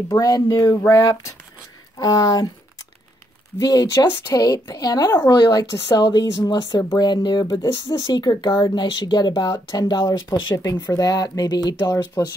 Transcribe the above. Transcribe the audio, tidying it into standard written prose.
Brand new wrapped VHS tape, and I don't really like to sell these unless they're brand new, but this is a Secret Garden. I should get about $10 plus shipping for that, maybe $8 plus